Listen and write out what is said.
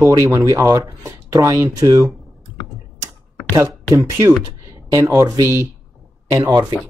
When we are trying to compute NRV.